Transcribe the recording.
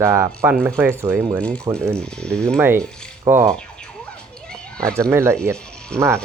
จะปั้นไม่ค่อยสวยเหมือนคนอื่น หรือไม่ก็ อาจจะไม่ละเอียดมาก